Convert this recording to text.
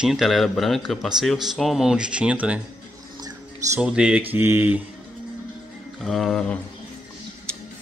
Tinta, ela era branca, passei só uma mão de tinta, né? Soldei aqui.